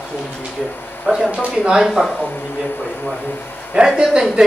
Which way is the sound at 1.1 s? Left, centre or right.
Centre.